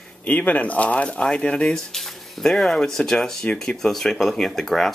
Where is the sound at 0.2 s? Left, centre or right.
Left.